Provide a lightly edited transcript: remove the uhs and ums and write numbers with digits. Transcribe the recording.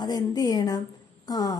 അതെന്ത് ചെയ്യണം?